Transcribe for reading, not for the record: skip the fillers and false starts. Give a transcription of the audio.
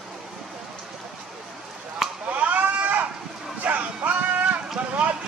Jamaa! Jamaa!